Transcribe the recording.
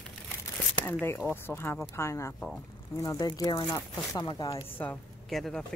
And they also have a pineapple. You know, they're gearing up for summer, guys, so get it up.